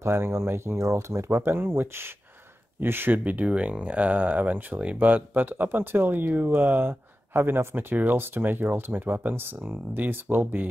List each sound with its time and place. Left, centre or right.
0.0 s speech: right
3.3 s speech: right